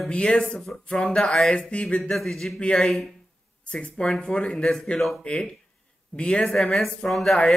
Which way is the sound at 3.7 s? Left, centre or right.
Centre.